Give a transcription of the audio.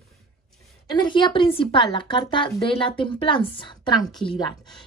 Energía principal, la carta de la templanza, tranquilidad.